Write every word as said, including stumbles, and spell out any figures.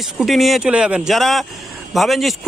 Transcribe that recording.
Scooty নিয়ে চলে যাবেন। যারা ভাবেন যে।